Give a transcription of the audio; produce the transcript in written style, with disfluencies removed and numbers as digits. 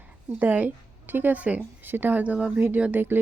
দেয়, ঠিক আছে? সেটা হয়তো বা ভিডিও দেখলে।